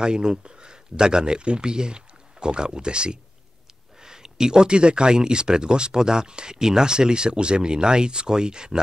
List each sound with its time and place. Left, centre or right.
0.0 s speech: right
4.0 s speech: right